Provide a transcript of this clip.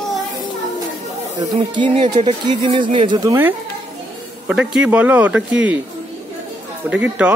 তুমি কি নিয়েছো? এটা কি জিনিস নিয়েছো তুমি? ওটা কি বলো, ওটা কি? ওটা কি টপ?